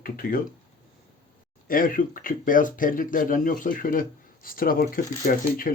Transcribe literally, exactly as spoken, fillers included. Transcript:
Tutuyor. Eğer şu küçük beyaz perlitlerden yoksa şöyle strafor köpüklerde içeri.